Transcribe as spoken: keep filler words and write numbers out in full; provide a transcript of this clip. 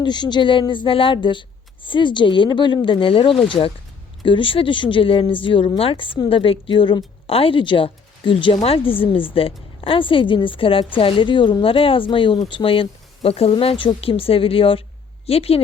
Düşünceleriniz nelerdir? Sizce yeni bölümde neler olacak? Görüş ve düşüncelerinizi yorumlar kısmında bekliyorum. Ayrıca Gülcemal dizimizde en sevdiğiniz karakterleri yorumlara yazmayı unutmayın. Bakalım en çok kim seviliyor? Yepyeni